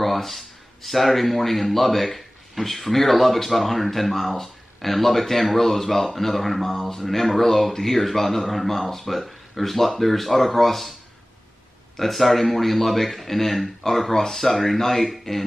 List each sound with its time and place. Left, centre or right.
0.0 s speech: centre
12.0 s speech: centre